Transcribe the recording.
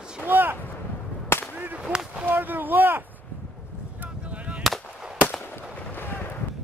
Left! You need to push farther left!